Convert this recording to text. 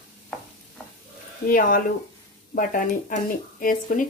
ఈ ఆలు బఠానీ అన్నీ వేసుకుని.